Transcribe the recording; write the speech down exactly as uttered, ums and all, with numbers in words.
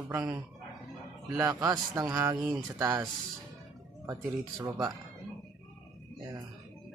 Sobrang lakas ng hangin sa taas, pati rito sa baba. Ayan.